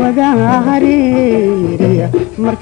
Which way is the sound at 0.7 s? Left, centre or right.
Centre.